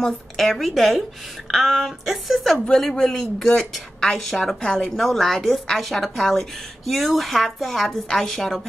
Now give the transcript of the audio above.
Almost every day. It's just a really, really good eyeshadow palette. No lie, this eyeshadow palette, you have to have this eyeshadow